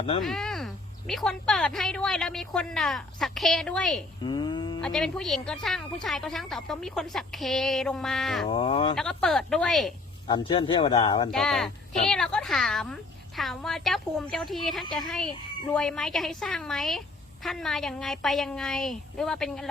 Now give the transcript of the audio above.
น้ มีคนเปิดให้ด้วยแล้วมีคนสักเคด้วย ำ อาจจะเป็นผู้หญิงก็ช่างผู้ชายก็ช่างแต่ต้องมีคนสักเคลงมา อ๋อ แล้วก็เปิดด้วย อัญเชิญเทวดาวันต่อ จ้า ไป ทีนี้เราก็ถามว่าเจ้าภูมิเจ้าที่ท่านจะให้รวยไหมจะให้สร้างไหมท่านมาอย่างไงไปยังไง หรือว่าเป็น